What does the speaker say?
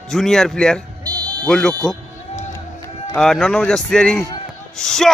Junior player, গোলরক্ষক। 9 নম্বর জার্সিধারী।